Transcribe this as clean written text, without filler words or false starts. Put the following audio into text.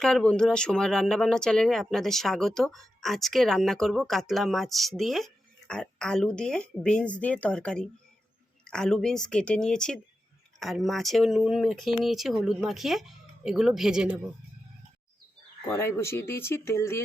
নমস্কার বন্ধুরা, সোমার রান্নাবান্না চ্যানেলে আপনাদের স্বাগত। আজকে রান্না করব কাতলা মাছ দিয়ে আর আলু দিয়ে বিনস দিয়ে তরকারি। আলু বিনস কেটে নিয়েছি আর মাছেও নুন মাখিয়ে নিয়েছি, হলুদ মাখিয়ে এগুলো ভেজে নেব। কড়াই বসিয়ে দিয়েছি, তেল দিয়ে।